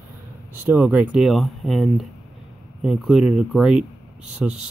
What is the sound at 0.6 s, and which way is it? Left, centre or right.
Speech, centre.